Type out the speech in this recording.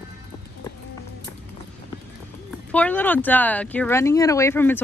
Poor little duck. You're running it away from its